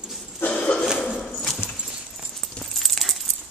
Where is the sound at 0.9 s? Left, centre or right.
Left.